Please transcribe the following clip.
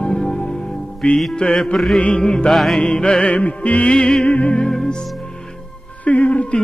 Bitte bring deinem Hirs für die